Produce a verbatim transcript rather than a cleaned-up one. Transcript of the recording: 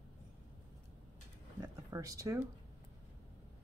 Knit the first two.